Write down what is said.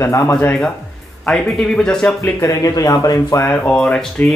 का नाम आ जाएगा। IPTV पे जैसे आप क्लिक करेंगे तो यहाँ पर एम्पायर और एक्सट्रीम।